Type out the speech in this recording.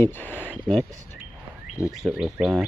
Mixed it with that.